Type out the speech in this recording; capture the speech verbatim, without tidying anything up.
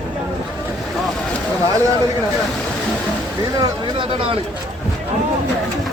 മീൻ മീൻ തട്ടേണ്ട ആള്.